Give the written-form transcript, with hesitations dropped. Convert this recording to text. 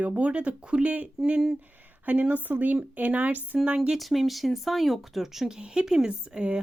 Bu arada kulenin hani nasıl diyeyim enerjisinden geçmemiş insan yoktur. Çünkü hepimiz